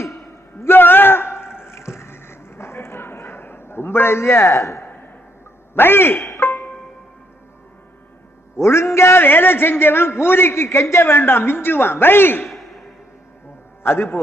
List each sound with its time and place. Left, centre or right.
0.6 s a sound: left
5.7 s a man's voice: left
6.4 s music: left
8.6 s a man's voice: left
13.8 s a man's voice: left